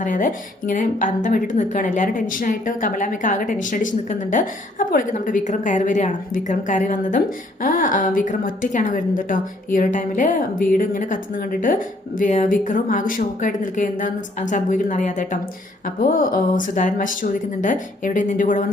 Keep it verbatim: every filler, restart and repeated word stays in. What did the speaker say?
അറിയാതെ ഇങ്ങനെ അന്തം വിട്ടിട്ട് നിൽക്കുകയാണ്. എല്ലാവരും ടെൻഷനായിട്ട് കമലാമ്മയ്ക്ക് ആകെ ടെൻഷൻ അടിച്ച് നിൽക്കുന്നുണ്ട്. അപ്പോഴേക്കും നമ്മുടെ വിക്രം കയറി വരികയാണ്. വിക്രം കയറി വന്നതും വിക്രം ഒറ്റയ്ക്കാണ് വരുന്നത് കേട്ടോ. ഈ ഒരു ടൈമിൽ വീട് ഇങ്ങനെ കത്തുന്നത് കണ്ടിട്ട് വിക്രം ആകെ ഷോക്കായിട്ട് നിൽക്കുക, എന്താണെന്ന് സംഭവിക്കുന്ന അറിയാതെ കേട്ടോ. അപ്പോൾ സുധാകരൻ മാഷ് ചോദിക്കുന്നുണ്ട്, എവിടെ നിന്റെ കൂടെ വന്ന